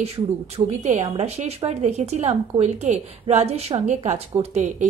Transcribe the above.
শুরু। ছবিতে আমরা শেষবার দেখেছিলাম কোয়েলকে রাজের সঙ্গে কাজ করতে। এই